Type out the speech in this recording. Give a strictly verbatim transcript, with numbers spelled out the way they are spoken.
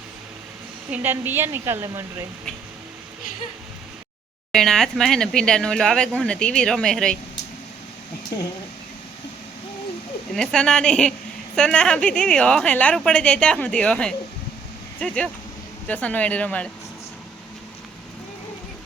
ભીંડાને બિયા નિકાલે મન રહી. એના હાથમાં હે ને ભીંડાનો ઓલો આવે ગુણ ને તેવી રમે રહી. અને સનાની સના હાંભી તેવી હોહે લારું પડે જાય ત્યાં સુધી હોહે. જોજો જો સનો એને રમાડે.